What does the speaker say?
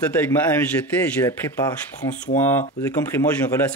Avec ma AMGT, je la prépare, je prends soin. Vous avez compris, moi j'ai une relation.